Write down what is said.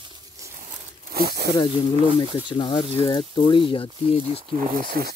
इस तरह जंगलों में कचनार जो है तोड़ी जाती है, जिसकी वजह से।